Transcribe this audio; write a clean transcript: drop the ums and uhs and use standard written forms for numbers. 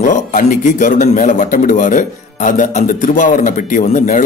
அன்னைக்கு கருடன் மேல வட்டமிடுவாரு. அந்த திருவாபரண பெட்டியை வந்து